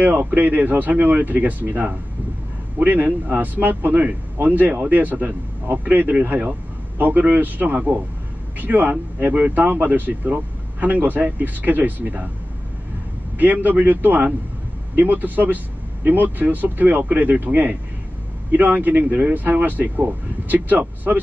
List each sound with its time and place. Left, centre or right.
0.0 s speech: right
13.4 s speech: right